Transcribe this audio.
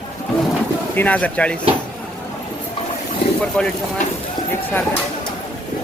3040. Super क्वालिटीचा माल एकसारखा.